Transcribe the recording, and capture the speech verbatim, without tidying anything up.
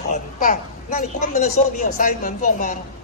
很棒。那你关门的时候，你有塞门缝吗？